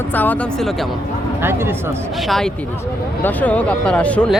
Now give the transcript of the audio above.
চাওয়া দাম ছিল কেমন? 37। 37। দর্শক আপনারা শুনলেন।